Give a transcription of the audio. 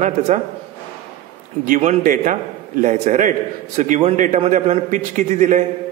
त्याचा given data लिहायचा आहे, right? So given डेटामध्ये आपल्याला पिच किती दिलं आहे?